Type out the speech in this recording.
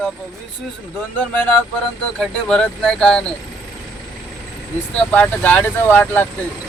20-20, 2-2 महिन्यापर्यंत खड्डे भरत नाही, काय नाही. नुसतं पाट गाडीचं वाट लागते.